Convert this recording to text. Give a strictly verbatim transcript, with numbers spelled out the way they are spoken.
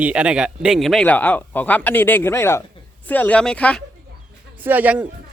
อันนี้ก็เด้งขึ้นมาอีกแล้ว เอ้าขอความอันนี้เด้งขึ้นมาอีกแล้ว เสื้อเหลือไหมคะ เสื้อยัง